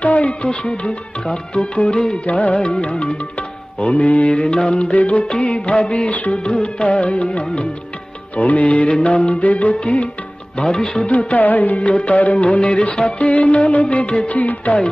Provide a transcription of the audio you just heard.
তাই তো শুধু কাব্য করে যাই আমি। ও মেয়ের নাম দেব কি ভাবি শুধু তাই আমি। ও মেয়ের নাম দেব কি ভাবি শুধু তাই, ও তার মনের সাথে মন বেঁধেছি তাই।